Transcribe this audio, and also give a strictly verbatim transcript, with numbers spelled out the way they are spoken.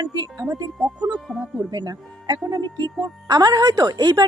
Aunty আমাদের কখনো ক্ষমা করবে না। এখন আমি কি করব? আমার হয়তো এইবার।